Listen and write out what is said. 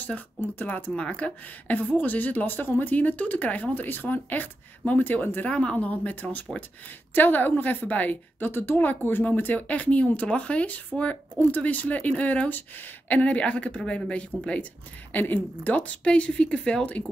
Lastig om het te laten maken. En vervolgens is het lastig om het hier naartoe te krijgen, want er is gewoon echt momenteel een drama aan de hand met transport. Tel daar ook nog even bij dat de dollarkoers momenteel echt niet om te lachen is voor om te wisselen in euro's. En dan heb je eigenlijk het probleem een beetje compleet. En in dat specifieke veld, in